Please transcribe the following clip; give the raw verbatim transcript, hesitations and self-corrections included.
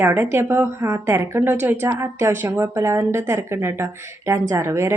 അവിടെ എത്തിയപ്പോൾ തിരക്കുണ്ടോ ചോദിച്ചാൽ അത്യാവശ്യം കുഴപ്പമില്ലാണ്ട് തിരക്കുണ്ട് കേട്ടോ. ഒരു അഞ്ചാറ് പേരൊക്കെ.